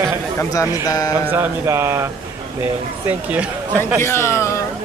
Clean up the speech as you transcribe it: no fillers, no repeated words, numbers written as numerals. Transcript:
감사합니다. 감사합니다. 네, thank you. Thank you.